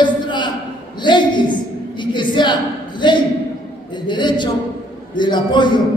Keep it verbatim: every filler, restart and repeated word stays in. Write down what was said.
Nuestras leyes y que sea ley el derecho del apoyo.